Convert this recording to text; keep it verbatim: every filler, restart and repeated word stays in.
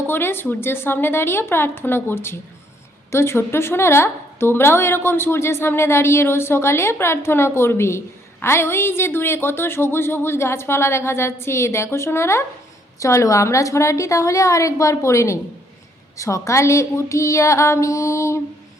করে সূর্যের সামনে দাঁড়িয়ে প্রার্থনা করছে। তো ছোট্ট সোনারা, তোমরাও এরকম সূর্যের সামনে দাঁড়িয়ে রোজ সকালে প্রার্থনা করবে। আর ওই যে দূরে কত সবুজ সবুজ গাছপালা দেখা যাচ্ছে, দেখো সোনারা। চলো আমরা ছড়াটি তাহলে আরেকবার পড়ে নেই। সকালে উঠিয়া আমি।